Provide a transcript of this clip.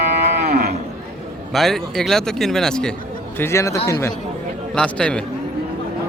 ভাই, এগুলা তো কিনবেন আজকে, ফ্রিজিয়ানে তো কিনবেন লাস্ট টাইমে।